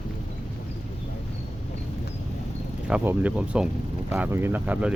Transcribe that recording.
ครับผมเดี๋ยวผมส่งหลวงตาตรงนี้นะครับแล้ว